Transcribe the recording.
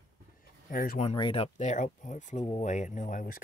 There's one right up there. Oh, it flew away. It knew I was